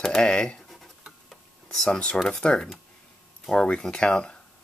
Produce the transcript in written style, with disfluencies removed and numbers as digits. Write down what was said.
to A, it's some sort of third. Or we can count.